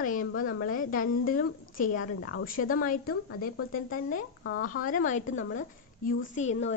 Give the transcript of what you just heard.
പറയുമ്പോൾ നമ്മൾ രണ്ടിലും ചെയ്യാറുണ്ട്. ഔഷധമായിട്ടും അതേപോലെ തന്നെ ആഹാരമായിട്ടും നമ്മൾ യൂസ് ചെയ്യുന്ന.